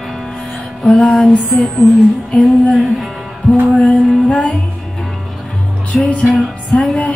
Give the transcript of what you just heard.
Well, I'm sitting in the pouring rain. Treetops hang their